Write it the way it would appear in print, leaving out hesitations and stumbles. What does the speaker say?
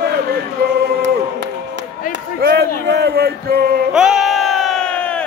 Everywhere we go. Hey!